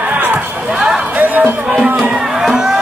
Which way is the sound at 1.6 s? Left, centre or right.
Centre.